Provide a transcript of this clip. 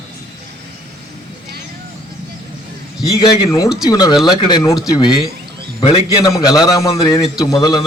ಹೀಗಾಗಿ ನೋಡ್ತೀವಿ, ನಾವೆಲ್ಲ ಕಡೆ ನೋಡ್ತೀವಿ. ಬೆಳಗ್ಗೆ ನಮ್ಗೆ ಅಲಾರಾಮ್ ಅಂದ್ರೆ ಏನಿತ್ತು ಮೊದಲಂದ್ರೆ?